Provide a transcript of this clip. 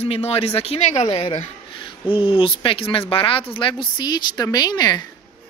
Menores aqui, né, galera? Os packs mais baratos, Lego City também, né?